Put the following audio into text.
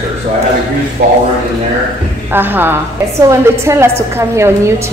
So I have a huge ballroom in there. So when they tell us to come here on YouTube,